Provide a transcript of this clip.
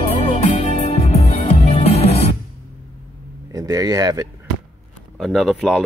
And there you have it. Another flawless.